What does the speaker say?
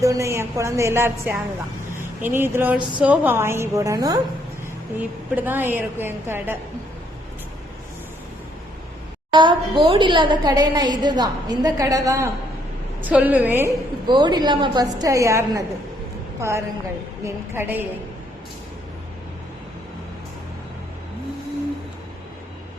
ஒன்று என் குழந்தை எல்லாரும் சேர்ந்து தான். இனி இதில் ஒரு சோஃபா வாங்கி போடணும். இப்படி தான் இருக்கும் என் கடை. போர்டு இல்லாத கடைனா இதுதான், இந்த கடை தான் சொல்லுவேன். போர்டு இல்லாமல் ஃபஸ்ட்டாக யாருனது பாருங்கள் என் கடையை.